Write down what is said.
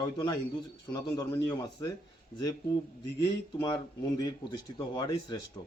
হইতো না। হিন্দু সনাতন ধর্মের নিয়ম আছে যে পূব দিকেই তোমার মন্দির প্রতিষ্ঠিত হওয়াটাই শ্রেষ্ঠ।